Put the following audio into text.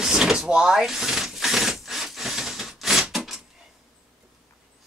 6 wide.